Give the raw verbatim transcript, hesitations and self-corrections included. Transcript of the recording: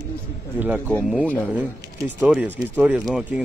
De la comuna, ¿eh? Qué historias, qué historias, ¿no? Aquí en